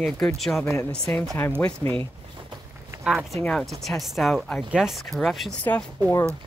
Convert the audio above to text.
A good job and at the same time with me acting out to test out, I guess, corruption stuff or